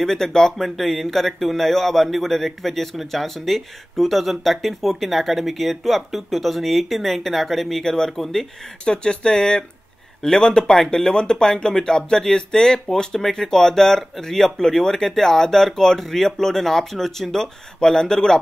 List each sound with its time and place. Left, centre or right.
0.0 s speech: centre
0.7 s a man's voice: centre
8.8 s speech: left